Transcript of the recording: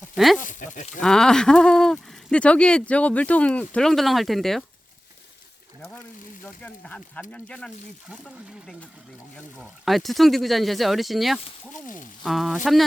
예? 아, 근데 저기에 저거 물통 덜렁덜렁 할 텐데요. 내가 요즘 한 3년 전에는 이 두통 들고 댕겼거든, 이런 거. 아, 두 통 들고 다니셨어요, 어르신이요? 그럼. 아, 3년.